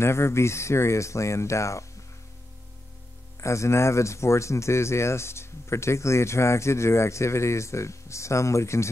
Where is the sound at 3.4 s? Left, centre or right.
Left.